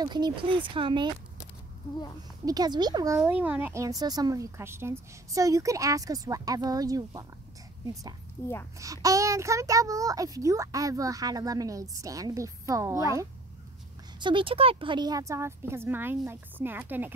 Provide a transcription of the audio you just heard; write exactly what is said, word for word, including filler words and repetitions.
Can you please comment? Yeah. Because we really want to answer some of your questions. So you could ask us whatever you want and stuff. Yeah. And comment down below if you ever had a lemonade stand before. Yeah. So we took our party hats off because mine like snapped and it